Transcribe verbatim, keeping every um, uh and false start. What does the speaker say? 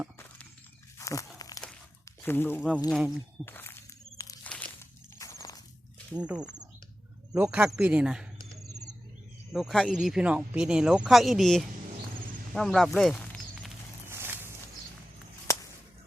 ทิมลูกเราไง ทิมลูก โลกคักปีนี้นะ โลกคักอีดีพี่น้องปีนี้โลกคักอีดี ยอมรับเลย